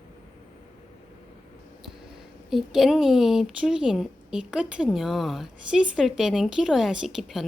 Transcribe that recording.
이 깻잎 줄기 이 끝은요, 씻을 때는 길어야 씻기 편합니다.